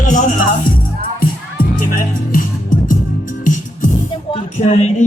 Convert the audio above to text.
ร้องหน่อยนะครับ เห็นไหม ก็เคยได้